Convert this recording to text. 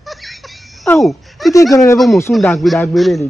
Awo, fítɛ́ un ka ná lɛ́ vɔ́ mɔ súnnu ɖagbe ɖagbe énɛ́ ɖe?